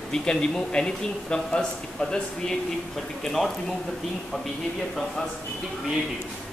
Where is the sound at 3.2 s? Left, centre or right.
Centre.